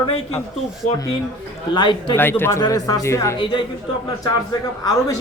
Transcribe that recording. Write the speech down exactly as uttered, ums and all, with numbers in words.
কিন্তু ফোরটিন লাইটটা কিন্তু বাজারে Lite-টা চলে, জি, জি। ছাড়ছে। আর এটাই কিন্তু আপনার চার্জ ব্যাকআপ আরো বেশি।